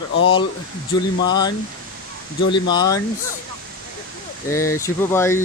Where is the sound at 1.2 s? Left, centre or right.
Centre.